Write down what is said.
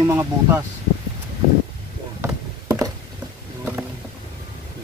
Yung mga butas. Yung